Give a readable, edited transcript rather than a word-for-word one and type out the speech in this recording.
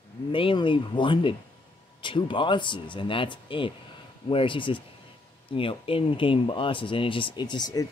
Mainly 1 to 2 bosses, and that's it. Whereas he says, you know, in-game bosses, and it